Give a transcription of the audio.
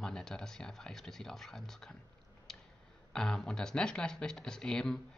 Netter, das hier einfach explizit aufschreiben zu können. Und das Nash-Gleichgewicht ist eben